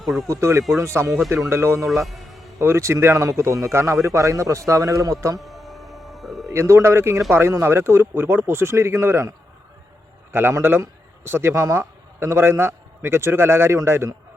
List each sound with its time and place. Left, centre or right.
0.0 s speech: centre
0.3 s a man's voice: right
1.9 s music: centre
2.6 s a man's voice: right
5.4 s a sound: centre
6.5 s a man's voice: right
10.6 s a man's voice: right